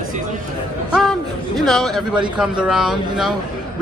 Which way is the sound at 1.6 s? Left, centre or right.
Centre.